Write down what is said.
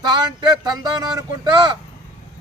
తా అంటే తందానా అనుకుంటా.